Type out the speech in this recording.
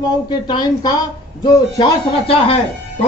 बाबू के टाइम का जो इतिहास रचा है।